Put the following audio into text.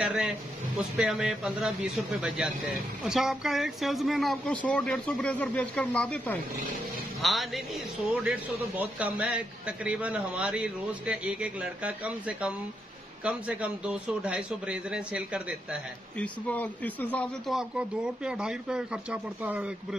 कर रहे हैं, उस पे हमें 15-20 रुपए बच जाते हैं। अच्छा, आपका एक सेल्समैन आपको 100-150 ब्रेजर बेचकर ला देता है? हाँ, नहीं, 100-150 तो बहुत कम है। तकरीबन हमारी रोज का एक एक लड़का कम से कम 200-250 ब्रेजरें सेल कर देता है। इस हिसाब से तो आपको 2 रुपये 2.5 रुपये खर्चा पड़ता है एक।